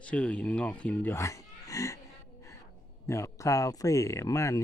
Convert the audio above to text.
ชื่อหินงอกหินย้อย เนี่ยคาเฟ่ม่าน